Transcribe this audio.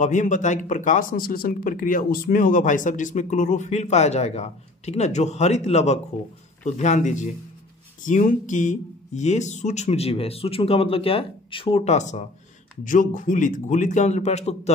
अभी हम बताएं कि प्रकाश संश्लेषण की प्रक्रिया उसमें होगा भाई साहब जिसमें क्लोरोफिल पाया जाएगा, ठीक ना, जो हरित लवक हो। तो ध्यान दीजिए, क्योंकि ये सूक्ष्म जीव है, सूक्ष्म का मतलब क्या है, छोटा सा, जो घुलित, घुलित का मतलब तो।